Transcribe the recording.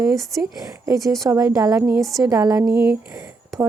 এসেছি। এই যে সবাই ডালা নিয়ে এসছে, ডালা নিয়ে ফল।